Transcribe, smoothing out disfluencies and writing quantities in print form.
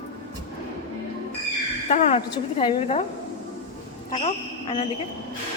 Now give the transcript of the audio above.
দাঁড়াও না, একটা ছবি তুলে ভেবে দাঁড়াও, তাকাও আয়নার দিকে।